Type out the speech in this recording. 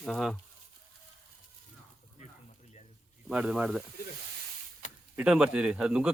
ಹಾಂ, ಮಾಡಿದೆ ಮಾಡಿದೆ. ರಿಟರ್ನ್ ಬರ್ತೀರಿ ಅದು ನುಗ್ಗ.